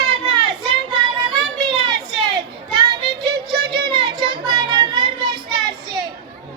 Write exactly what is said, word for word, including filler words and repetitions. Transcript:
Sen kahraman bir ersin. Tanrı Türk çocuğuna çok bayramlar göstersin.